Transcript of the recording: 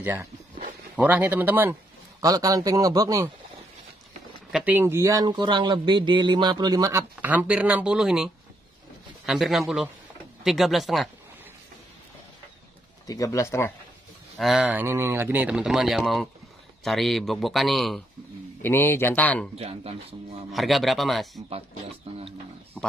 Aja. Murah nih teman-teman. Kalau kalian pengen ngebok nih. Ketinggian kurang lebih di 55 up, hampir 60 ini. Hampir 60. 13 setengah. 13 setengah. Nah, ini nih lagi nih teman-teman yang mau cari bok-bokan nih. Ini jantan. Jantan semua, Mas. Harga berapa, Mas? 14 setengah, Mas.